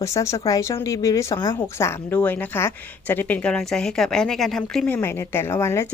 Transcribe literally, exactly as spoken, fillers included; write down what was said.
กด subscribe ช่อง ดี บี สองห้าหกสาม ด้วยนะคะ จะได้เป็นกำลังใจให้กับแอดในการทำคลิปใหม่ๆในแต่ละวันและ